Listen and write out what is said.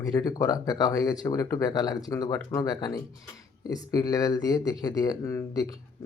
ভিডিওটি করা বেঁকা হয়ে গেছে বলে একটু বেঁকা লাগছে, কিন্তু বাট কোনো বেঁকা নেই। স্পিড লেভেল দিয়ে দেখে দিয়ে দেখে।